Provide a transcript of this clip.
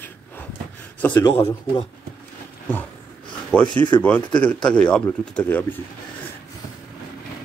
Ça, c'est l'orage, hein. Oula. Ouais, si, il fait bon, tout est agréable ici.